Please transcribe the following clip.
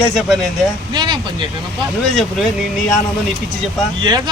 చేసే పని ఏంది? నేనేం పని చేశానప్పా? నువ్వే చెప్పు, నువ్వే నీ ఆనందం నీ పిచ్చి చెప్పా. ఏదో.